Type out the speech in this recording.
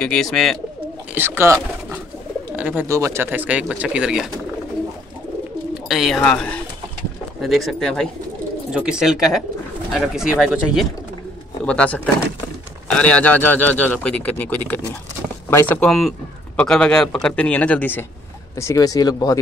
क्योंकि इसमें इसका, अरे भाई दो बच्चा था इसका, एक बच्चा किधर गया? यहाँ है, देख सकते हैं भाई, जो कि सेल का है। अगर किसी भाई को चाहिए तो बता सकता है। अरे आजा आजा आजा आजा, कोई दिक्कत नहीं, कोई दिक्कत नहीं है भाई। सबको हम पकड़ वगैरह पकड़ते नहीं है ना जल्दी से, तो इसी की वजह से ये लोग बहुत ही।